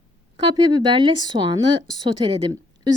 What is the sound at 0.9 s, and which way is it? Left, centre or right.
A woman's voice, centre.